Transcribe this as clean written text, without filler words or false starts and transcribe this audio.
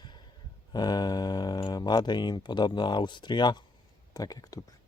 Made in podobno Austria, tak jak tu.